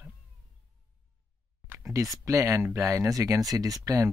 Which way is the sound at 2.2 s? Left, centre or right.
Right.